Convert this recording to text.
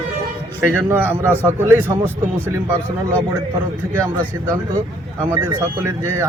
সেই জন্য আমরা সকলেই সমস্ত মুসলিম পার্সোনাল ল বোর্ডের তরফ থেকে আমরা সিদ্ধান্ত আমাদের সকলের যে।